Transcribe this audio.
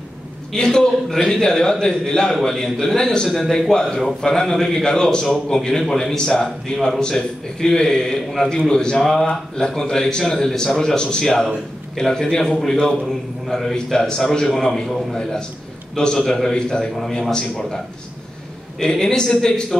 Y esto remite a debates de largo aliento. En el año 74, Fernando Enrique Cardoso, con quien hoy polemiza Dilma Rousseff, escribe un artículo que se llamaba Las contradicciones del desarrollo asociado, que en la Argentina fue publicado por una revista, Desarrollo Económico, una de las dos o tres revistas de economía más importantes. En ese texto,